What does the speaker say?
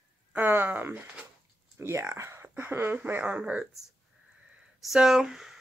Yeah. My arm hurts. So,